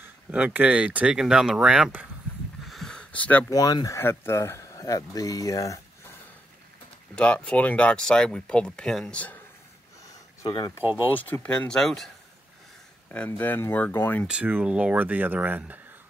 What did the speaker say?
Okay, taking down the ramp. Step one at the floating dock side, we pull the pins. So we're going to pull those two pins out, and then we're going to lower the other end.